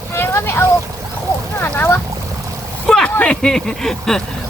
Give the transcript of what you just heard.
แทงว่าไม่เอาขู่ขนาดนั้นวะ ว้าย